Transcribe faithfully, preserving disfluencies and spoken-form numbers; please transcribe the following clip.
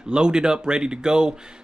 Loaded up, ready to go.